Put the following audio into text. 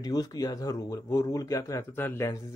Introduce किया था rule, वो रूल क्या कहलाता था? लेंज़।